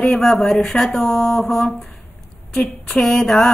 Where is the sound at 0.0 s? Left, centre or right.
Centre.